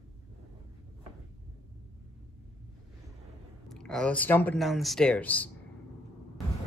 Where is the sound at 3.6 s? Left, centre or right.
Centre.